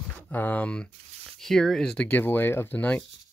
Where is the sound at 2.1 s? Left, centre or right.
Left.